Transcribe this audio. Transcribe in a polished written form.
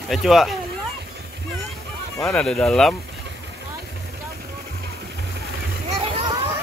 Coba. Mana ada dalam?